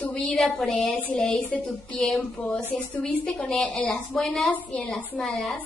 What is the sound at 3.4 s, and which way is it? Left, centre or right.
Speech, centre.